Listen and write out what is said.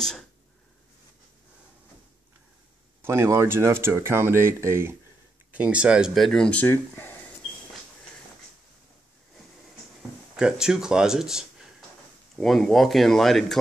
Plenty large enough to accommodate a king-size bedroom suite. Got two closets, one walk-in lighted closet.